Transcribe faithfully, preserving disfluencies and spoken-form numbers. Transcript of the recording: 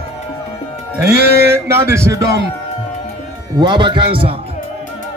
Ɛyɛ n'adehyedɔm wabɛka nsa.